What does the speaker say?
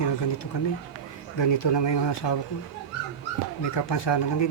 Ganito kami. Ganito na ngayon ang asawa ko. May kapansanan lang din.